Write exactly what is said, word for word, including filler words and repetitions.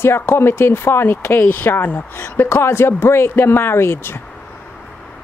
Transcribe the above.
You're committing fornication because you break the marriage.